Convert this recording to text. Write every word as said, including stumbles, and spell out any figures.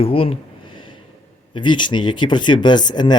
Двигун вічний, який працює без енергії.